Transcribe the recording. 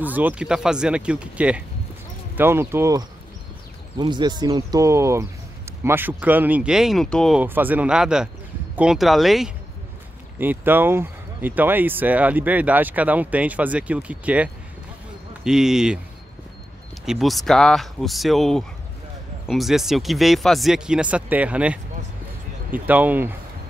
Dos outros que tá fazendo aquilo que quer. Então não tô, vamos dizer assim, não tô machucando ninguém, não tô fazendo nada contra a lei. Então é isso, é a liberdade que cada um tem de fazer aquilo que quer e buscar o seu, vamos dizer assim, o que veio fazer aqui nessa terra, né? Então,